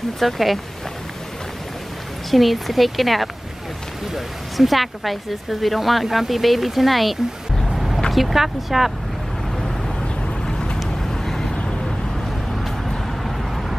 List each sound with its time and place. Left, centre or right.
0.2 s speech: centre
2.3 s speech: centre
7.7 s vehicle: centre
8.1 s speech: centre
11.0 s vehicle: centre